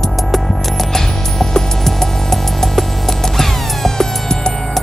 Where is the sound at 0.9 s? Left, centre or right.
Centre.